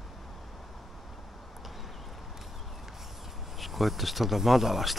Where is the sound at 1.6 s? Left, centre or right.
Centre.